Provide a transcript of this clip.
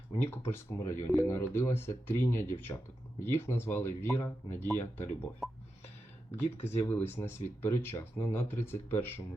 У Нікопольському районі народилася трійня дівчаток. Їх назвали Віра, Надія та Любов. Дітки з'явились на світ передчасно на 31-му.